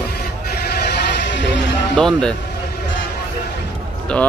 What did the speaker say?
दोंद है। तो।